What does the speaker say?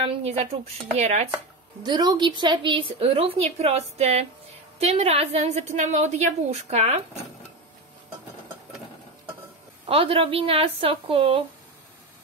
Nie zaczął przywierać. Drugi przepis równie prosty. Tym razem zaczynamy od jabłuszka. Odrobina soku.